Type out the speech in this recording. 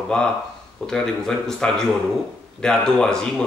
Hotărârea de guvern cu stadionul, de a doua zi, mă.